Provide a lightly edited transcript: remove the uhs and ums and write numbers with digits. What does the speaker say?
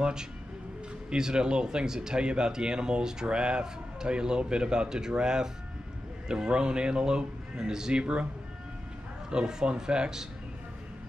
Much. These are the little things that tell you about the animals, giraffe, tell you a little bit about the giraffe, the roan antelope, and the zebra. Little fun facts.